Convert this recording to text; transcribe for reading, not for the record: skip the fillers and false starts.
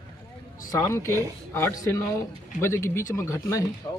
शाम के 8 से 9 बजे के बीच में घटना है।